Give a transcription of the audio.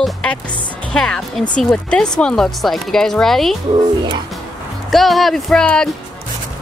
X cap and see what this one looks like. You guys ready? Oh, yeah. Go, Hobby Frog.